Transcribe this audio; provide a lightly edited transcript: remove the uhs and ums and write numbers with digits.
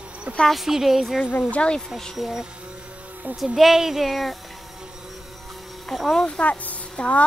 The past few days there's been jellyfish here, and today I almost got stung.